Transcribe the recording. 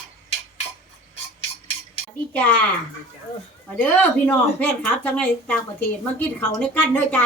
สวัสดีจ้า มาเด้อพี่น้องแฟนคลับทั้งในต่างประเทศมากินข้าวในกันเด้อจ้า